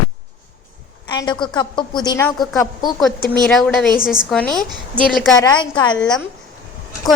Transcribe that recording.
And ఒక cup పుదీనా, ఒక కప్పు కొత్తిమీర కూడా వేసేసుకొని జీలకర్ర ఇంకా అల్లం.